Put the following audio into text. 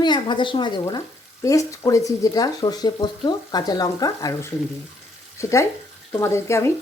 আমি ভাজার সময় দেবো না, পেস্ট করেছি যেটা সর্ষে পোস্ত, কাঁচা লঙ্কা আর রসুন দিয়ে, সেটাই তোমাদেরকে আমি।